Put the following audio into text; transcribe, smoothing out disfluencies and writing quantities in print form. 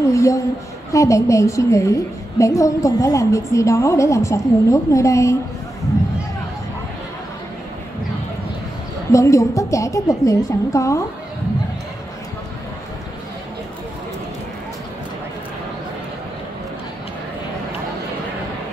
Người dân, hai bạn bèn suy nghĩ bản thân cần phải làm việc gì đó để làm sạch nguồn nước nơi đây. Vận dụng tất cả các vật liệu sẵn có.